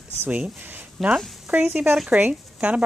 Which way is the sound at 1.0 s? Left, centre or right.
Centre.